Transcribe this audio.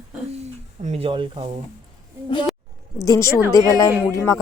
আমি জল খাবো। দিন সন্ধেবেলায় মুড়ি মাখা।